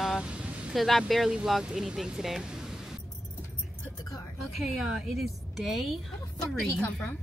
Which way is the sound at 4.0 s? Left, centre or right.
Left.